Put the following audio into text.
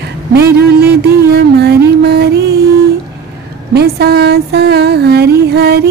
मैं रुलदी आं मारी मारी, मैं साह साह हारी हारी।